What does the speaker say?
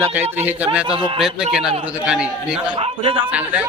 काहीतरी हे करण्याचा जो प्रयत्न केला विरोधकांनी आणि एका चांगल्या.